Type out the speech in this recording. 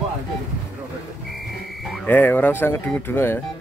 Ora usah ngedu-ngedu ya.